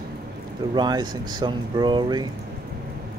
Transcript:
The Rising Sun Brewery.